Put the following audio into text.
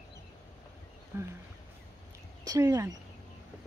7년.